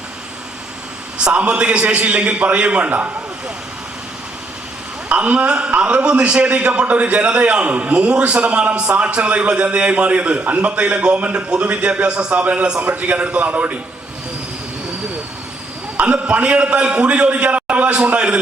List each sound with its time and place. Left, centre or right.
1.2 s a man's voice: right
5.0 s a man's voice: right
16.0 s a man's voice: right